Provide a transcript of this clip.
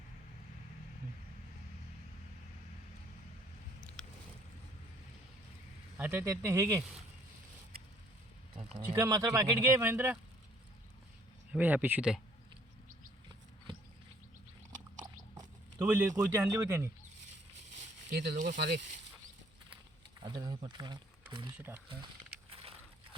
आता त्यातने हे घे, चिकन मसाला पाकिट घे महेंद्र. हे बघ, या पिशवीत आहे. तो बोलले कोयते आणली होती त्याने. ते तर लोक सारे आता हे पटकन. थोडीशी टाकता.